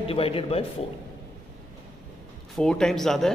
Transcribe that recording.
Divided by 4, 4 times ज़्यादा है।